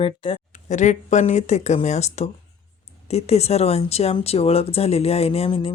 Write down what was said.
भेटत्या. Rate पण इथे कमी असतो. तिथे सर्वांची आमची ओळख झालेली आहे आणि आम्ही.